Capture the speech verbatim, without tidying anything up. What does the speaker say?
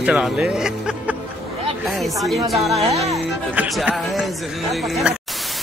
चढ़ा ले। ऐसी जीत चाहे जिंदगी।